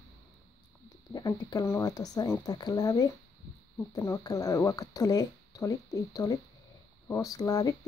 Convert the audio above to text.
Gacanti kalena waa taasaa, intaa ka laabe, intana waa ka tole, tolid iyo tolid, hoos laabid.